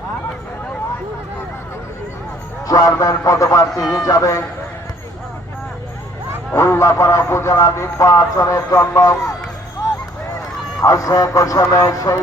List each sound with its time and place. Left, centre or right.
2.6 s a man's voice: left
6.5 s a man's voice: left
10.8 s a man's voice: left